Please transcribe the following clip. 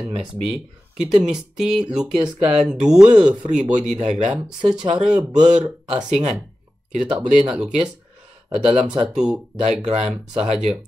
Mass B, kita mesti lukiskan dua free body diagram secara berasingan. Kita tak boleh nak lukis dalam satu diagram sahaja.